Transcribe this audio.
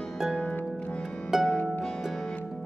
(no speech)